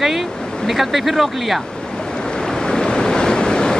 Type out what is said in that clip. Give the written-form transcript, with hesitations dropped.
गई, निकलते फिर रोक लिया।